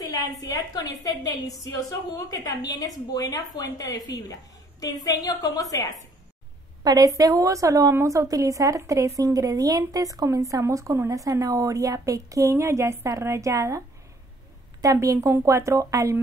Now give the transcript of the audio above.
Y la ansiedad con este delicioso jugo que también es buena fuente de fibra. Te enseño cómo se hace. Para este jugo solo vamos a utilizar tres ingredientes. Comenzamos con una zanahoria pequeña, ya está rallada. También con 4 almendras.